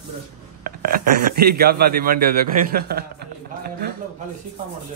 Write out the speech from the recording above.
એ ગાફાથી માંડ્યો તો કઈ. મતલબ ખાલી શિખામણ.